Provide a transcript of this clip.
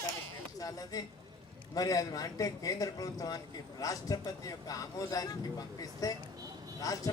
పెంచాలది. మరి అది అంటే కేంద్ర ప్రభుత్వానికి రాష్ట్రపతి యొక్క ఆమోదానికి పంపిస్తే రాష్ట్ర.